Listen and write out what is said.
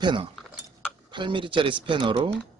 스패너, 8mm짜리 스패너로.